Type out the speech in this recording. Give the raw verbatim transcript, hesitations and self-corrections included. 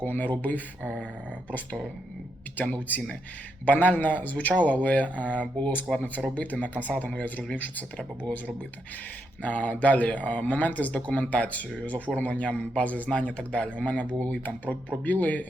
Не робив, е, просто підтягнув ціни. Банально звучало, але е, було складно це робити. На консалтингу я зрозумів, що це треба було зробити. Далі, моменти з документацією, з оформленням бази знань і так далі. У мене були там пробіли.